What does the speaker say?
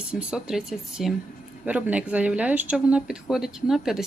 837. Виробник заявляє, що вона підходить на 50.